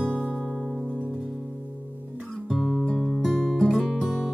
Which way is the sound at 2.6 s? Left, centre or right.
Centre.